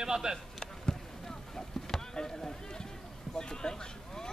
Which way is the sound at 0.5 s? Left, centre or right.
Centre.